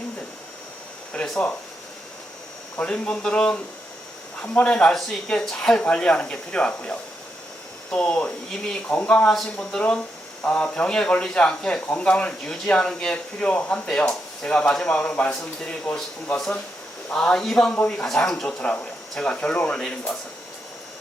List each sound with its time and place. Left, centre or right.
2.7 s speech: centre
9.3 s speech: centre
17.1 s speech: centre
18.4 s speech: centre